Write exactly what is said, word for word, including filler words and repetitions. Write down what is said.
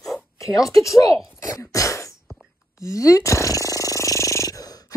Chaos Control!